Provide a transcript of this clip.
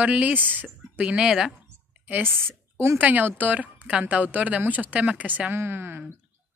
Orlis Pineda es un cantautor de muchos temas que se han